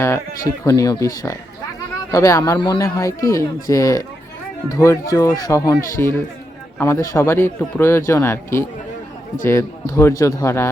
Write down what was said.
শিক্ষণীয় বিষয়। তবে আমার মনে হয় কি যে ধৈর্য সহনশীল আমাদের সবারই একটু প্রয়োজন আর কি, যে ধৈর্য ধরা।